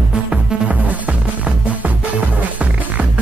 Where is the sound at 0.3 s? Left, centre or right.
Right.